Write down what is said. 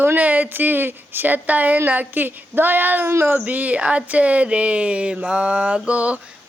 শুনেছি সেতায় নাকি দয়াল নবী আছে রে মাগো।